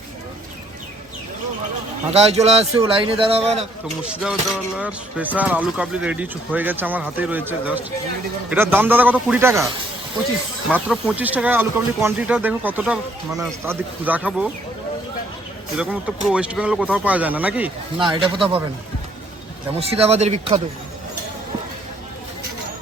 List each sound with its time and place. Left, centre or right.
2.0 s speech: centre
4.1 s a man's voice: centre
10.7 s speech: centre
15.8 s speech: centre
19.8 s speech: centre